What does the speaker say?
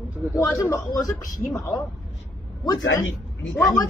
我是皮毛，我只能我。